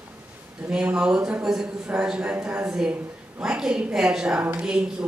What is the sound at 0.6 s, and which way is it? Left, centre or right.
A woman's voice, centre.